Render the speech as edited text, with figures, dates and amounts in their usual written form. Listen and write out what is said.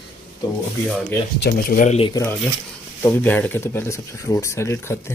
तो वो अभी आ गया, चम्मच वगैरह लेकर आ गया। तो अभी बैठ के तो पहले सबसे फ्रूट सैलेड खाते हैं।